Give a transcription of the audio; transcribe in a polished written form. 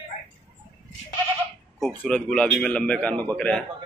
खूबसूरत गुलाबी में लंबे कान में बकरे हैं।